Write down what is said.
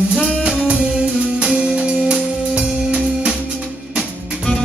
(no speech)